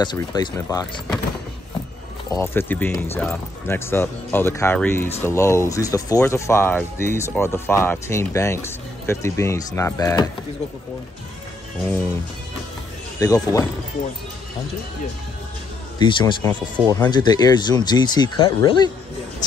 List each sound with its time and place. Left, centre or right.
0.0 s speech: centre
2.3 s speech: centre
13.2 s speech: centre
16.0 s speech: centre